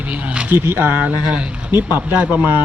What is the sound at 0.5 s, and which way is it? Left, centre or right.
Speech, right.